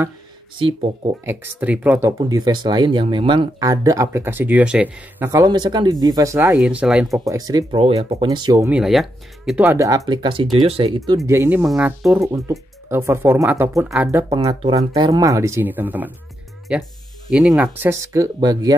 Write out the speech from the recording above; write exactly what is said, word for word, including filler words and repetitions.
Si Poco X tiga Pro ataupun device lain yang memang ada aplikasi Joyose. Nah, kalau misalkan di device lain selain Poco X tiga Pro ya, pokoknya Xiaomi lah ya, itu ada aplikasi Joyose, itu dia ini mengatur untuk uh, performa ataupun ada pengaturan thermal di sini teman-teman. Ya, ini ngakses ke bagian